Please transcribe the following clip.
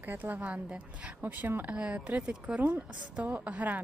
Букет лаванди. В общем, 30 корун 100 грамів.